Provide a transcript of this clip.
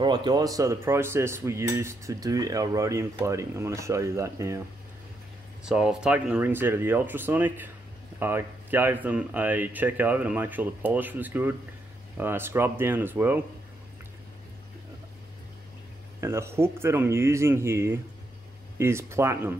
Alright guys, so the process we use to do our rhodium plating, I'm going to show you that now. So I've taken the rings out of the ultrasonic, I gave them a check over to make sure the polish was good, scrubbed down as well. And the hook that I'm using here is platinum.